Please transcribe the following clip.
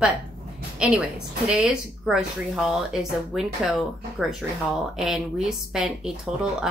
But anyways, today's grocery haul is a WinCo grocery haul, and we spent a total